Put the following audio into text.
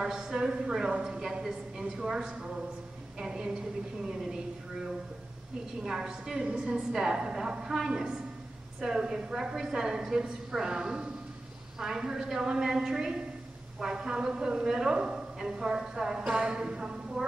Are so thrilled to get this into our schools and into the community through teaching our students and staff about kindness. So if representatives from Pinehurst Elementary, Wicomico Middle, and Parkside High could come forward.